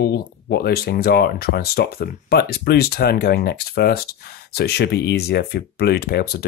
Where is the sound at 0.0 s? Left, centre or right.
Left.